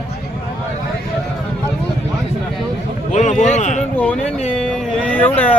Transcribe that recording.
बोल ना, बोल ना. ॲक्सिडेंट होऊन यांनी एवढ्या.